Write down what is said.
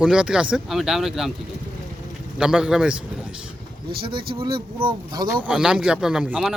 কোন জায়গা থেকে আসেন? আমি ডামরা গ্রাম থেকে। ডামরা গ্রামের স্কুল। এসে দেখছি বলে পুরো ধাওয়াও। আর নাম কি আপনার? নাম কি? আমার।